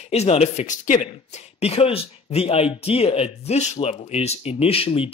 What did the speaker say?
is not a fixed given, because the idea at this level is initially